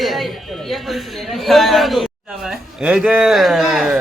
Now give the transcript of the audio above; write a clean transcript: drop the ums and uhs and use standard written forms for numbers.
এই যে।